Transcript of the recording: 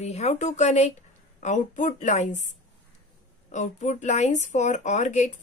We have to connect output lines. Output lines for OR gate.